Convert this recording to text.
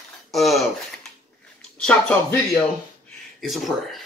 Chop Talk video is a prayer.